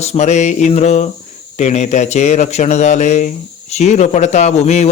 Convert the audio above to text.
स्मरे इंद्र, तेणे त्याचे रक्षण झाले. शिर पडता भूमी.